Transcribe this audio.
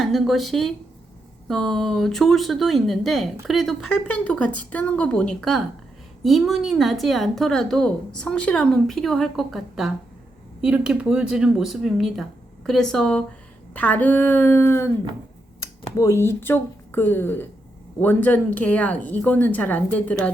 않는 것이 좋을 수도 있는데 그래도 팔펜도 같이 뜨는 거 보니까 이문이 나지 않더라도 성실함은 필요할 것 같다. 이렇게 보여지는 모습입니다. 그래서 다른 뭐 이쪽 그 원전 계약 이거는 잘 안 되더라도.